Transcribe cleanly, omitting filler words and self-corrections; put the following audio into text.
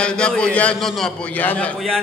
De apoyar, no, apoyarla.